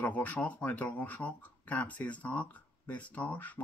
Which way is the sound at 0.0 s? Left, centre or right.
Centre.